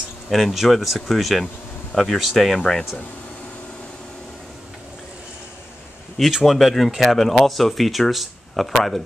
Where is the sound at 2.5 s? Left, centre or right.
Centre.